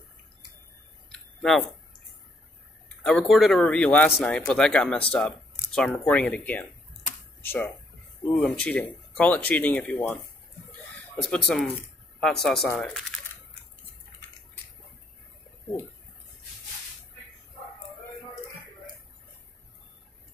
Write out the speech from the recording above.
Now, I recorded a review last night, but that got messed up, so I'm recording it again. So, ooh, I'm cheating. Call it cheating if you want. Let's put some hot sauce on it. Ooh.